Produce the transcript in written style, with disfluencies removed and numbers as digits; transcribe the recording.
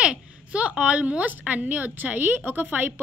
So almost అన్నీ వచ్చాయి. ఒక 5.